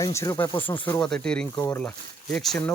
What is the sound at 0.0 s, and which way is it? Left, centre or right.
Speech, centre.